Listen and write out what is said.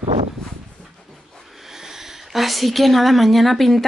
Así que nada, mañana pintamos.